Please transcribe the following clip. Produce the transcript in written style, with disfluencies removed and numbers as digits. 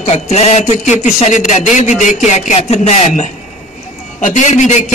Lehet, hogy képviseli, de a délvidékieket nem. A délvidéki.